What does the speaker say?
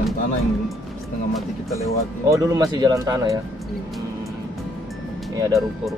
Tanah yang setengah mati kita lewati. Oh, dulu masih jalan tanah ya. Iya. Ini ada ruko.